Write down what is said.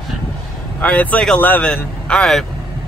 All right, it's like 11. All right.